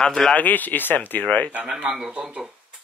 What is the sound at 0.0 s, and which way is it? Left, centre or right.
Speech, centre.